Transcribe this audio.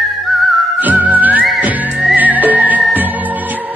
(no speech)